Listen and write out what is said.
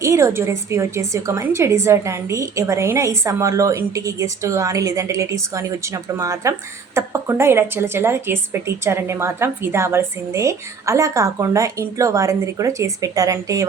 ఈరోజు రెసిపీ వచ్చేసి ఒక మంచి డిజర్ట్ అండి. ఎవరైనా ఈ సమ్మర్లో ఇంటికి గెస్ట్ కానీ లేదంటే రిలేటివ్స్ కానీ వచ్చినప్పుడు మాత్రం తప్పకుండా ఇలా చల్లచల్లగా చేసి పెట్టి ఇచ్చారంటే మాత్రం ఫిదా అవ్వాల్సిందే. అలా కాకుండా ఇంట్లో వారందరికీ కూడా చేసి పెట్టారంటే.